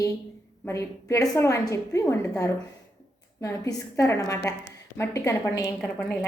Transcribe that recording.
మరి పిడసలు అని చెప్పి వండుతారు, పిసుకుతారన్నమాట. మట్టి కనపడిన ఏం కనపడినా ఇలా.